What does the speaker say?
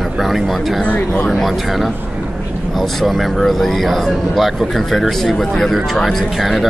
Browning, Montana, northern Montana. Also a member of the Blackfoot Confederacy with the other tribes in Canada.